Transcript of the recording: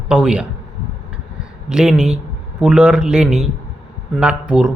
पाहूया. लेणी, पुलर लेणी, नागपूर.